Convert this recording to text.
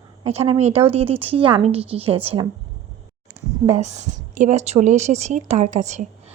এখানে আমি এটাও দিয়ে দিচ্ছি যে আমি কী কী খেয়েছিলাম। ব্যাস, এবার চলে এসেছি তার কাছে।